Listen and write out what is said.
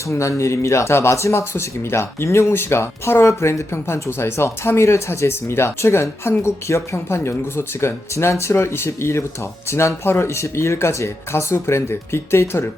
엄청난 일입니다. 자, 마지막 소식입니다. 임영웅 씨가 8월 브랜드 평판 조사에서 3위를 차지했습니다. 최근 한국기업평판연구소 측은 지난 7월 22일부터 지난 8월 22일까지의 가수 브랜드 빅데이터를